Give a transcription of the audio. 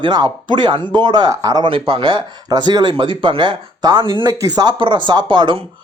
அப்படி அன்போட அரவணைப்பாங்க, ரசிகர்களை மதிப்பாங்க. தான் இன்னைக்கு சாப்பிட்ற சாப்பாடும்